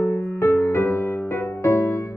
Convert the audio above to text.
(no speech)